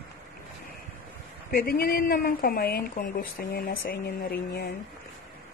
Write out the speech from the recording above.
Pwede nyo din naman kamayin kung gusto nyo, nasa inyo na rin yan.